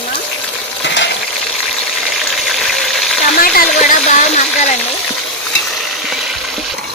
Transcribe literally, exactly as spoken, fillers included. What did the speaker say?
టమాటాలు కూడా బాగా మగ్గాలండి.